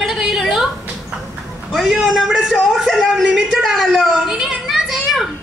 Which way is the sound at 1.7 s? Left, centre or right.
Centre.